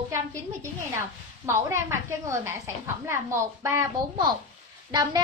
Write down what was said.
199.000 đồng. Mẫu đang mặc trên người mã sản phẩm là 1341. Đầm.